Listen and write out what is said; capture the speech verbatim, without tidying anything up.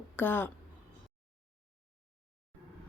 కుక్క.